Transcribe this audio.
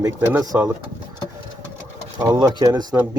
Emeklerine sağlık. Allah kendisinden.